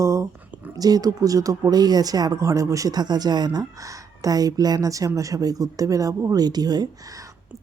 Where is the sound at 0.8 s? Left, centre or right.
Right.